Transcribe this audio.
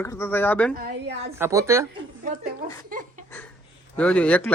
કરતા હતા આ બેન, આ પોતે જોજો એકલા.